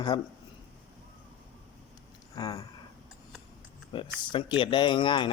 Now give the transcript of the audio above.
ครับ สังเกตได้ง่ายนะ